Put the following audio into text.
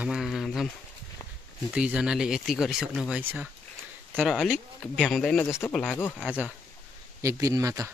धमाधम दुईजनाले यति गरिसक्नु भएछ, तर अलिक भ्याउँदैन जस्तो पो लाग्यो आज एक दिनमा त।